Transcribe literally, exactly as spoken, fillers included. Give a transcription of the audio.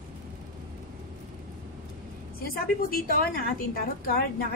Sinasabi po dito ng ating tarot card na